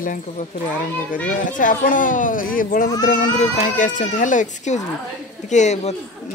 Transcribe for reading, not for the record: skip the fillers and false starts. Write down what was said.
ପିଲାଙ୍କ ପାଖରୁ ଆରମ୍ଭ କରିବା। ଆଚ୍ଛା, ଆପଣ ଇଏ ବଳଭଦ୍ର ମନ୍ଦିରକୁ କାହିଁକି ଆସିଛନ୍ତି? ହ୍ୟାଲୋ, ଏକ୍ସକ୍ୟୁଜ୍ ମି, ଟିକେ।